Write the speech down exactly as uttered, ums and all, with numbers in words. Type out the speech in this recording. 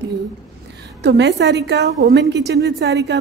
हूँ। तो मैं Sarika, home and kitchen with Sarika.